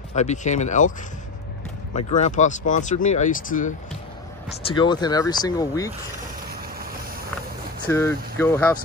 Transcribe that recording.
I became an elk. My grandpa sponsored me. I used to go with him every single week to go have some